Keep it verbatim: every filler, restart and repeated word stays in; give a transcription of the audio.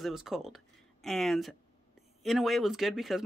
It was cold. And in a way it was good because